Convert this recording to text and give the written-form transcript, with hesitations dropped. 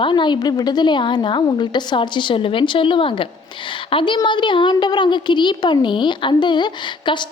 நான் இப்படி விடுதலை ஆனால் உங்கள்கிட்ட சாட்சி சொல்லுவேன்னு சொல்லுவாங்க. அதே மாதிரி ஆண்டவர் அங்கே கிரியை பண்ணி அந்த